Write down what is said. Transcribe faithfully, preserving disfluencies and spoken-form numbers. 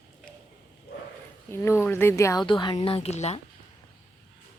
ಇನ್ನೂ ಉಳಿದಿದ್ದು ಯಾವುದು ಹಣ್ಣಾಗಿಲ್ಲ.